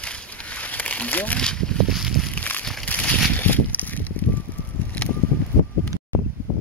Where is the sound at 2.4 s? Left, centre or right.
Left.